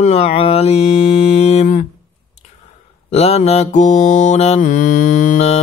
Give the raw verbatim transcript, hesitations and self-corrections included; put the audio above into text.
العليم. لنكونن.